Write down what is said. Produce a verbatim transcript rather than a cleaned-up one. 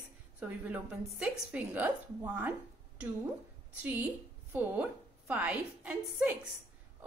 So we will open six fingers. One, two, three, four, five and six.